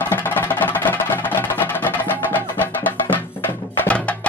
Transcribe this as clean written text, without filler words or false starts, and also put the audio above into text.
(no speech)